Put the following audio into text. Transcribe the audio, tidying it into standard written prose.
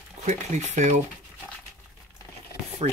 Quickly fill 3